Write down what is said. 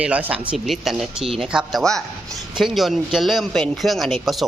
130 ลิตรต่อนาทีนะครับ แต่ว่าเครื่องยนต์จะเริ่มเป็นเครื่องอเนกประสงค์